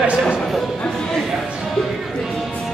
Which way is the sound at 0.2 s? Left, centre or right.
Left.